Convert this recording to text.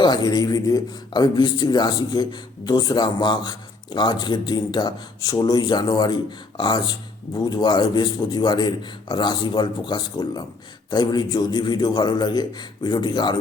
আজকের এই ভিডিও আমি বৃশ্চিক রাশিকে 2রা মাঘ আজকের দিনটা 16ই জানুয়ারি আজ বুধবার বৃহস্পতিবারের রাশিফল প্রকাশ করলাম। তাই বলি যদি ভিডিও ভালো লাগে ভিডিওটিকে আরও।